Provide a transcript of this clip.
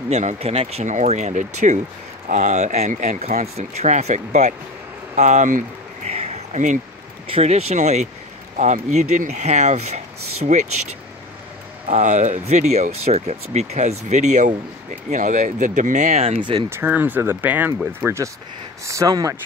connection oriented too, and constant traffic. But I mean, traditionally, you didn't have switched video circuits because video, the demands in terms of the bandwidth were just so much.